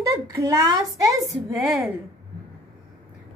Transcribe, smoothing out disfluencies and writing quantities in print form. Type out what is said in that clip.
The glass as well.